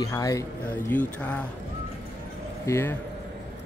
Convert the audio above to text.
High, Utah here.